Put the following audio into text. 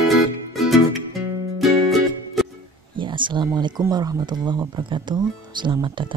Ya, assalamualaikum warahmatullahi wabarakatuh. Selamat datang.